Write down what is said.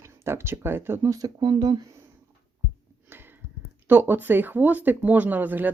Так, чекайте одну секунду. То оцей хвостик можна розглядати.